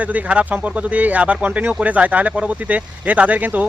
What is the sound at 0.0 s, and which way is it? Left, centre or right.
Speech, right.